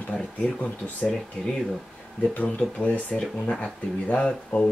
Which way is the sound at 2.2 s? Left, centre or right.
Left.